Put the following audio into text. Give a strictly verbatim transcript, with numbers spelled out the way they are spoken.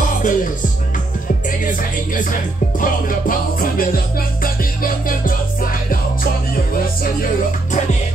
Marvelous. English, Englishman, pound a pound, from the left, them, them, them, them, just fly down from Europe and Europe.